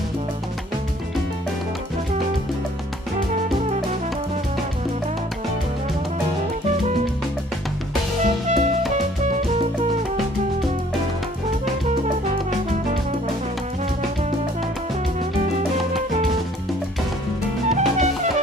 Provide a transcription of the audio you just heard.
(no speech)